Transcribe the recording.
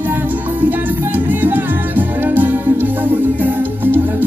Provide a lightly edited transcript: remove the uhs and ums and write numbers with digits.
Tirar para arriba.